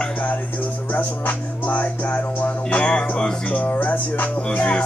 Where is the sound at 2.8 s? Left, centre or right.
Centre.